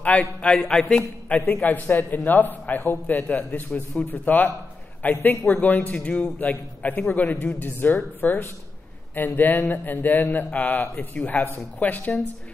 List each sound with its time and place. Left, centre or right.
0.2 s a man's voice: centre
1.4 s a man's voice: left